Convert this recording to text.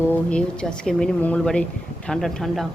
তো এই হচ্ছে আজকে মেনু। মঙ্গলবারে ঠান্ডা ঠান্ডা।